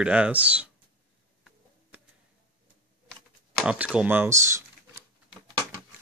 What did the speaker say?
S, optical mouse.